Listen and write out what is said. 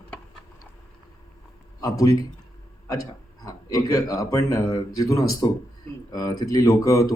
आपुलकी. हा, एक आपण जिथून असतो तिथली लोक.